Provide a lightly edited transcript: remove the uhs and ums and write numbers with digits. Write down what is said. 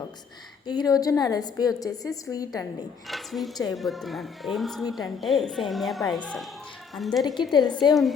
ఈరోజు నా రెసిపీ వచ్చేసి స్వీట్ అండి. స్వీట్ చేయబోతున్నాను. ఏం స్వీట్ అంటే సేమియా పాయసం. అందరికీ తెలిసే.